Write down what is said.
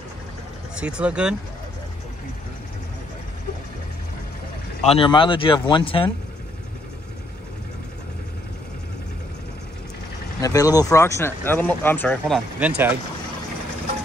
Seats look good. On your mileage, you have 110. And available for auction at Alamo, I'm sorry, hold on, VIN tag.